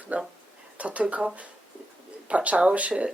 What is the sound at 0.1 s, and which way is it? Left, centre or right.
Speech, right.